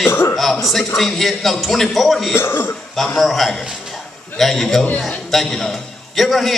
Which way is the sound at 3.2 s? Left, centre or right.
Centre.